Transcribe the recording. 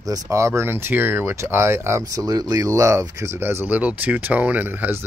This auburn interior, which I absolutely love because it has a little two-tone and it has